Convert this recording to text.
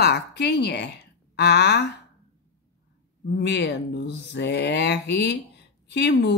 Lá, quem é? A menos R que